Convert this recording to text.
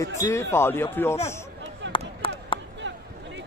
Etti, faul yapıyor.